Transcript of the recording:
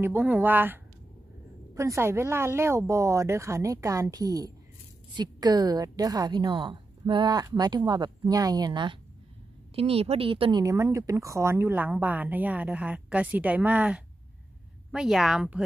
นี่บ่ฮู้ว่าเพิ่นใช้เวลาเร็วบ่เด้อค่ะ ในการที่สิเกิดเด้อค่ะพี่น้อง หมายถึงว่าแบบใหญ่อะนะ ทีนี้พอดีต้นนี้นี่มันอยู่เป็นขอนอยู่หลังบ้านทะยาเด้อค่ะ ก็สิได้มายามเพิ่น